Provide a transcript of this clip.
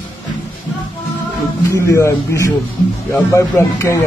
You kill your ambition. You are vibrant Kenya.